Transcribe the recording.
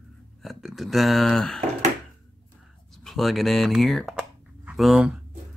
Da, da, da. Let's plug it in here. Boom.